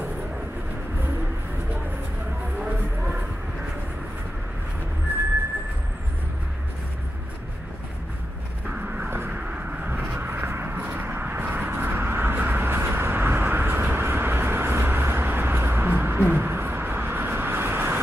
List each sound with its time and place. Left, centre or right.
8.6 s vehicle: right
9.8 s a sound: right
12.4 s vehicle: right